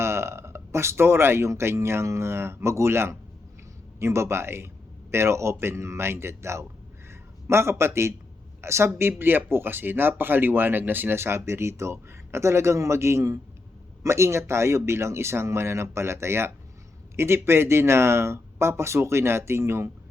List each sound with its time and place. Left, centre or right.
0.0 s a man's voice: right